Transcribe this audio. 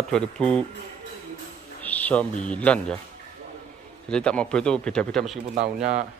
2009 ya. Jadi tak mobil itu beda-beda meskipun tahunnya.